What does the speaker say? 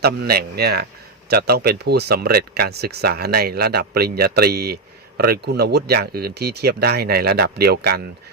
ตำแหน่งเนี่ยจะต้องเป็นผู้สำเร็จการศึกษาในระดับปริญญาตรี หรือคุณวุฒิอย่างอื่นที่เทียบได้ในระดับเดียวกัน